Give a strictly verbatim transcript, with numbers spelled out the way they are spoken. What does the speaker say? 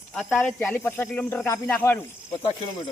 અત્યારે ચાલીસ પચાસ કિલોમીટર કાપી નાખવાનું. પચાસ કિલોમીટર.